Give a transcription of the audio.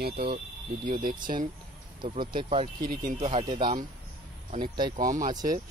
নিয়ত ভিডিও দেখছেন। তো প্রত্যেক পাখিরই কিন্তু হাটে দাম অনেকটাই কম আছে।